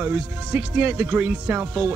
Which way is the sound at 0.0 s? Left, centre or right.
Right.